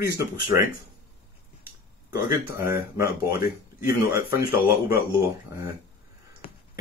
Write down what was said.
Reasonable strength. Got a good amount of body, even though it finished a little bit lower.